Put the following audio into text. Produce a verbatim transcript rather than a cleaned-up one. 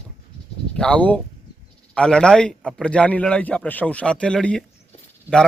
કે આવો, આ લડાઈ આ પ્રજાની લડાઈ છે, આપણે સૌ સાથે લડીએ. ધારા.